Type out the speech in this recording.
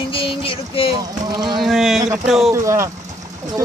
Ringgit, ringgit, okey. Betul.